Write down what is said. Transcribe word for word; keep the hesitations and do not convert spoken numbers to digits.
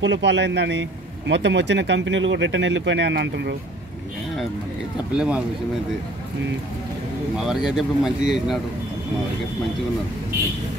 అప్పుల పాలైందని మొత్తం వచ్చిన కంపెనీలు కూడా రిటర్న్ వెళ్ళిపోయినాయి అని అంటున్నారు. ఏ, మనకేం చెప్పలేము ఆ విషయం అయితే. ఉమ్. మా వరకు అయితే ఇప్పుడు మంచిగా చేసినాడు, మా వరకు అయితే మంచిగా ఉన్నాడు.